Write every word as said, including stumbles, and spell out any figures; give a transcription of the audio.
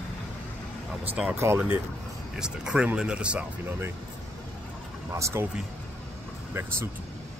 I'm gonna start calling it, it's the Kremlin of the South, you know what I mean? Moscovi, Mekosuchia.